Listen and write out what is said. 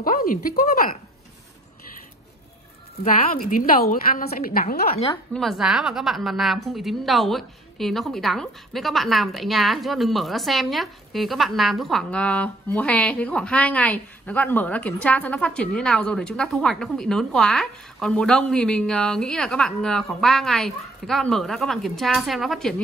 Quá, nhìn thích quá các bạn ạ. Giá mà bị tím đầu ấy, ăn nó sẽ bị đắng các bạn nhé. Nhưng mà giá mà các bạn mà làm không bị tím đầu ấy thì nó không bị đắng. Với các bạn làm tại nhà ấy, chúng ta đừng mở ra xem nhé. Thì các bạn làm cứ khoảng mùa hè thì khoảng 2 ngày là các bạn mở ra kiểm tra xem nó phát triển như thế nào rồi để chúng ta thu hoạch nó không bị lớn quá ấy. Còn mùa đông thì mình nghĩ là các bạn khoảng 3 ngày thì các bạn mở ra các bạn kiểm tra xem nó phát triển như